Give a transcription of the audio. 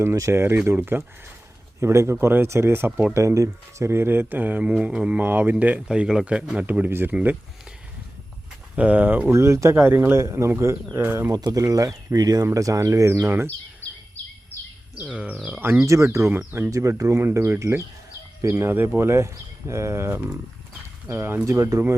ഒന്ന് ഷെയർ ചെയ്ത് കൊടുക്കുക. ഇവിടെയൊക്കെ കുറേ ചെറിയ സപ്പോർട്ടേന്റെയും ചെറിയ ചെറിയ മാവിന്റെ തൈകളൊക്കെ നട്ടുപിടിപ്പിച്ചിട്ടുണ്ട്. ഉള്ളിലത്തെ കാര്യങ്ങൾ നമുക്ക് മൊത്തത്തിലുള്ള വീഡിയോ നമ്മുടെ ചാനലിൽ വരുന്നതാണ്. 5 ബെഡ്റൂമുണ്ട് വീട്ടിൽ. പിന്നെ അതേപോലെ 5 ബെഡ്റൂം.